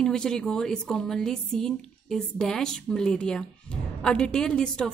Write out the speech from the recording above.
In which rigor is commonly seen is dash malaria. A detailed list of